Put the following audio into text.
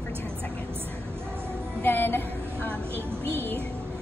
For 10 seconds. Then 8B.